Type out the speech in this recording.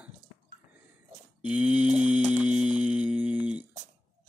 I.